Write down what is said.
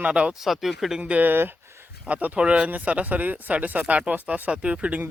आहोत. सातवी फिडिंग दे आता थोड्या वेळाने सरासरी 7:30-8 वाजता सातवी फिडिंग.